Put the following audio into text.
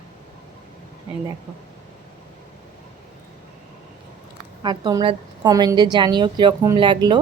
এই দেখো, আর তোমরা কমেন্টে জানিও কীরকম লাগলো।